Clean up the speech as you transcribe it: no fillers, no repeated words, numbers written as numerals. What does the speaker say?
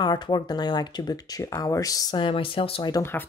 artwork, then I like to book 2 hours myself, so I don't have